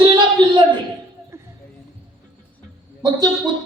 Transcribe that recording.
कुत्रीला पिल्ल दिले. मग ते.